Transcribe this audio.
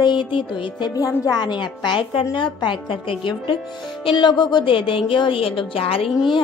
रही थी, तो इसे भी हम जा रहे हैं पैक करने और पैक करके गिफ्ट इन लोगों को दे देंगे। और ये लोग जा रही हैं।